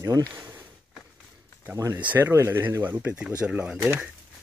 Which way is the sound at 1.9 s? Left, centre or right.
Right.